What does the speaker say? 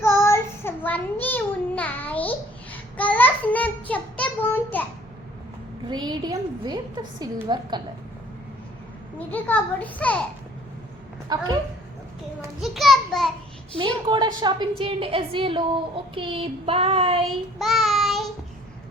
Goals అవన్నీ ఉన్నాయి. Colours నాకు చెప్తే బాగుంటాయి. Radium with silver colour. మీరు కాబట్టి. ఓకే. ఓకే, మంచి. మీరు కూడా షాపింగ్ చేయండి ఎస్జీలో. Okay, bye. Bye.